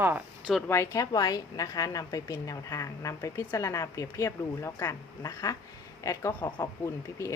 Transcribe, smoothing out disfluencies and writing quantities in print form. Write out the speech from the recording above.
จดไว้แคปไว้นะคะนำไปเป็นแนวทางนำไปพิจารณาเปรียบเทียบดูแล้วกันนะคะ แอดก็ขอขอบคุณพี่ๆ